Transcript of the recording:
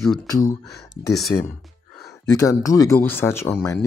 You do the same. You can do a Google search on my name.